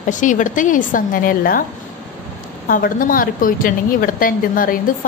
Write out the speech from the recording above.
പക്ഷേ ഇവിടുത്തെ കേസ് അങ്ങനെയല്ല. അവിടുന്ന് മാറിപ്പോയിട്ടുണ്ടെങ്കിൽ ഇവിടുത്തെ എൻഡ് എന്ന് പറയുന്നത്.